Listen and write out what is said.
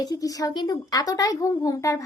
দেখি কিসাও কিন্তু এতটাই ঘুম, ঘুমটার।